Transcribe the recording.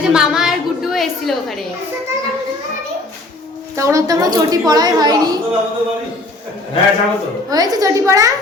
মামা আর গুড্ডু এসেছিল ওখানে, তখন তো আমার চটি পড়াই হয়নি। হ্যাঁ, যাবো তো। হয়েছে চটি পড়া?